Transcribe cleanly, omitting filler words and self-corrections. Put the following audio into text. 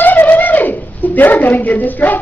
They're going to get distracted.